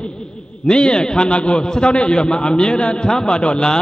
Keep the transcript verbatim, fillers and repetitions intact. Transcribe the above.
နင့်ရဲ့ခန္ဓာကိုယ်ဆယ့်ခြောက်နှစ်အရွယ်မှာအမြဲတမ်းထားပါတော့လား။